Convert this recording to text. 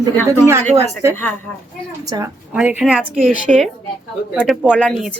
থেকে তো তুমি আগেও আসতে? হ্যাঁ হ্যাঁ। আচ্ছা, আমার এখানে আজকে এসে একটা পলা নিয়েছে।